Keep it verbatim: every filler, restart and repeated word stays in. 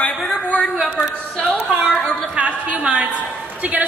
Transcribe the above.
Freiburger Board who have worked so hard over the past few months to get us.